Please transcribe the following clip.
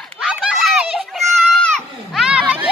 Apa lagi?